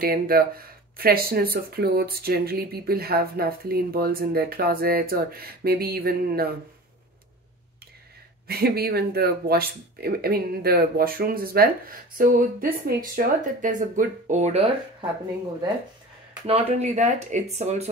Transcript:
The freshness of clothes. Generally, people have naphthalene balls in their closets, or maybe even the washrooms as well. So this makes sure that there's a good odor happening over there. Not only that, it's also